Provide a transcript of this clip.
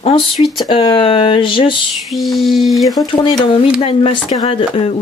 Ensuite, je suis retournée dans mon Midnight Mascarade où